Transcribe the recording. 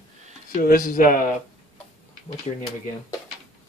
So this is, what's your name again?